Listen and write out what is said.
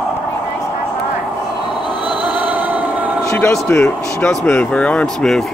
She does move. Her arms move.